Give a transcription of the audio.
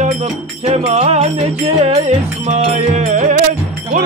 Canım Kemaneci İsmail.